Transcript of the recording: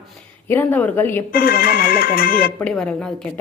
இறந்தவர்கள் எப்படி வந்தால் நல்ல கனவு, எப்படி வரலன்னா அது கெட்ட.